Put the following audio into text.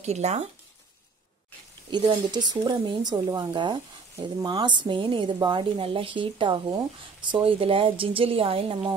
இது வந்துட்டு சூற மீன் சொல்லுவாங்க. இது மாஸ் மீன். இது பாடி நல்லா ஹீட் ஆகும். ஸோ இதில் ஜிஞ்சலி ஆயில் நம்ம